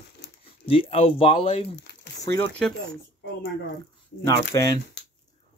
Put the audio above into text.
The El Valle Frito chips. Those. Oh my god. Not a fan.